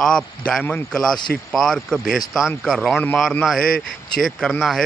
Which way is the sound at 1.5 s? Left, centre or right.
Centre.